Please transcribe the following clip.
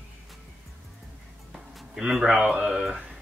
You remember how